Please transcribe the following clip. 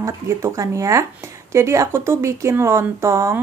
Gitu kan ya. Jadi aku tuh bikin lontong.